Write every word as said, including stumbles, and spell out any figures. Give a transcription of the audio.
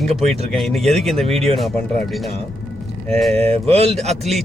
எங்கே போயிட்டுருக்கேன், இன்றைக்கி எதுக்கு இந்த வீடியோ நான் பண்ணுறேன் அப்படின்னா, வேர்ல்டு அத்லீட்.